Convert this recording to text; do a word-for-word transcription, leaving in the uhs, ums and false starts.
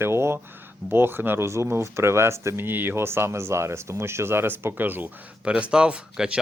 О Бог нарозумив привезти мені його саме зараз, тому що зараз покажу. Перестав качати.